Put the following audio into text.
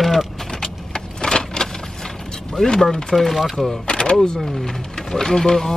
But this burger tastes like a frozen, what the little